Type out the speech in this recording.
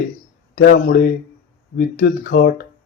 त्यामुळे विद्युत घट.